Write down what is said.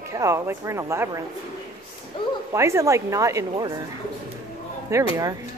Cow, like we're in a labyrinth. Why is it like not in order? There we are.